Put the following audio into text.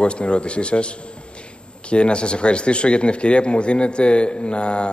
Στην ερώτησή σας και να σας ευχαριστήσω για την ευκαιρία που μου δίνετε να